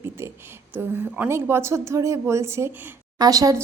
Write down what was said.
তো অনেক বছর ধরে বলছে আসার।